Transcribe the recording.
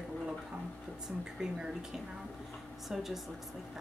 A little pump, but some cream already came out, so it just looks like that.